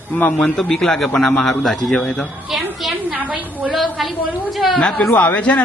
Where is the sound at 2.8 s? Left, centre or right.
Centre.